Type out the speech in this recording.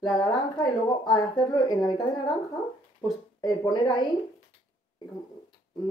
La naranja y luego al hacerlo en la mitad de naranja, pues poner ahí.